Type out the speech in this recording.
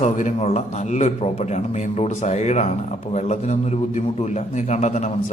സൗകര്യങ്ങളുള്ള നല്ലൊരു പ്രോപ്പർട്ടിയാണ്. മെയിൻ റോഡ് സൈഡാണ്. അപ്പോൾ വെള്ളത്തിനൊന്നും ഒരു ബുദ്ധിമുട്ടുമില്ല. നിങ്ങൾക്ക് കണ്ടാൽ തന്നെ മനസ്സിലാവും.